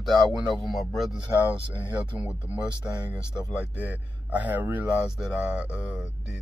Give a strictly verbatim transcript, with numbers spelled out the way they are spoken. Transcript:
I went over my brother's house and helped him with the Mustang and stuff like that. I had realized that I uh, did.